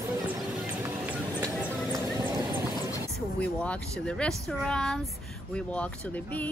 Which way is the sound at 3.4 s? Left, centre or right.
Centre.